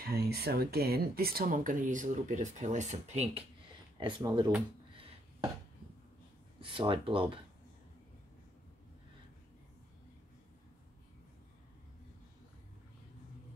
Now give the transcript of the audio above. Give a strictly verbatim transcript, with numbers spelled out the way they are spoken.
Okay, so again, this time I'm going to use a little bit of pearlescent pink as my little side blob.